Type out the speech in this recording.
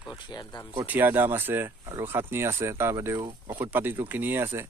কঠীয়াৰ দাম আছে আৰু খাটনি আছে, তাৰ বাদেও ঔষধ পাতিটো কিনিয়ে আছে।